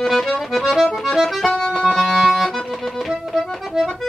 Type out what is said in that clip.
(no speech)